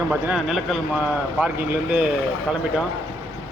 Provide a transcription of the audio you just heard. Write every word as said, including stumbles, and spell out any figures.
பார்த்தீங்கன்னா நிலக்கல் மா பார்க்கிங்லேருந்து கிளம்பிட்டோம்.